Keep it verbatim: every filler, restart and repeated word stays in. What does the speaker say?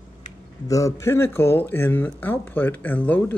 The pinnacle in output and load.